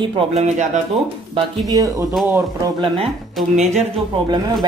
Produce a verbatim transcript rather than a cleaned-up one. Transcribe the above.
Problem है ज़्यादा, तो बाकी भी दो और प्रॉब्लम है। तो मेजर जो प्रॉब्लम है वो।